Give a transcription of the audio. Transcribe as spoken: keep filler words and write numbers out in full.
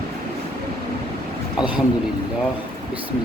আলহামদুলিল্লাহ, বিসমিল্লাহ।